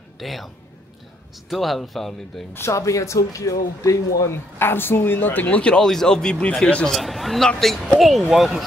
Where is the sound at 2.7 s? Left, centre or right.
Left.